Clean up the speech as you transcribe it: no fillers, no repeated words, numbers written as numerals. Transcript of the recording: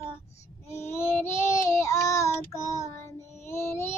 मेरे आका मेरे।